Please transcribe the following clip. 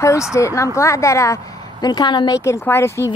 Post it, and I'm glad that I've been kind of making quite a few.